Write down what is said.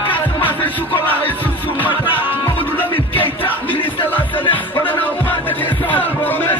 Casamance sukola e susumata. Mamadou Lamine Keita, ministre de la jeunesse, waɗana manda des promesse.